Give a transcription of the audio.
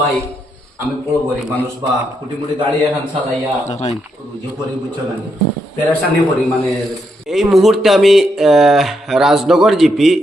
ভাই, আমি বড় গরিব মানুষ বা কুটি মুটি গাড়ি এখন চালাইয়া রুজি করি, বুঝছো না, পেরেশানি করি মানে। এই মুহূর্তে আমি রাজনগর জিপি।